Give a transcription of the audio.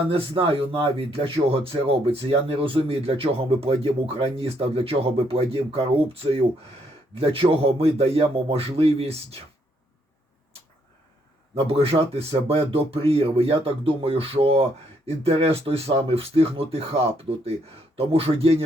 Не знаю навіть, для чого це робиться. Я не розумію, для чого ми плодім україністів, для чого ми плодім корупцію, для чого ми даємо можливість наближати себе до прірви. Я так думаю, що інтерес той самий — встигнути хапнути, тому що денег.